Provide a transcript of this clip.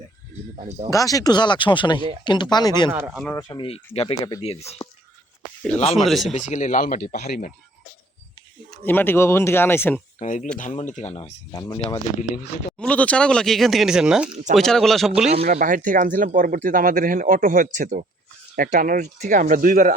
এই জন্য পানি দেওয়া। ঘাস একটু জ্বালাক, সমস্যা নেই, কিন্তু পানি দিয়েন। আর আনারস আমি গ্যাপে গ্যাপে দিয়ে দিছি। লাল এটা তো সুন্দর হয়েছে। মাটি, বেসিক্যালি লাল মাটি, পাহাড়ি মাটি। এই মাটি ওখান থেকে আনাইছেন? হ্যাঁ, এগুলো ধানমন্ডি থেকে আনা হয়েছে। ধানমন্ডি আমাদের বিল্ডিং হয়েছে তো। মূলত চারাগুলা কি এখান থেকে নিছেন না? ওই চারাগুলা সবগুলি? আমরা বাহির থেকে আনছিলাম, পরবর্তীতে আমাদের এখানে অটো হচ্ছে তো একটা আনারস থেকে আমরা দুইবার।